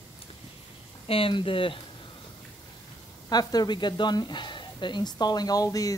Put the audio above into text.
And after we get done installing all